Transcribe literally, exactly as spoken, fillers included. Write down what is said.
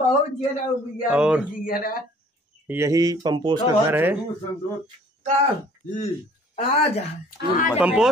और यही पंपोज का घर है। पंपोज।